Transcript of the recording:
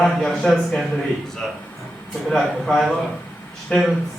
Ярошевський Андрій. За. Соколяк Михайло. 14.